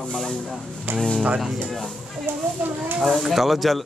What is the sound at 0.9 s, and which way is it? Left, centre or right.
Speech, right.